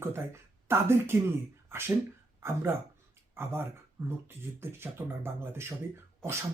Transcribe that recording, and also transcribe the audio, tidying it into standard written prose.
তাদেরকে নিয়ে আসেন, আমরা আবার মুক্তিযুদ্ধের চেতনার বাংলাদেশ হবে।